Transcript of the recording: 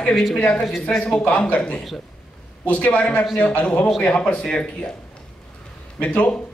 के बीच में जाकर जिस तरह से वो काम करते हैं उसके बारे में अपने अनुभवों को यहाँ पर शेयर किया। मित्रों,